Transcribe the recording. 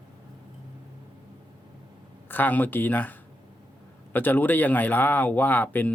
ข้างเมื่อกี้นะ เราจะรู้ได้ยังไงล่ะว่าเป็น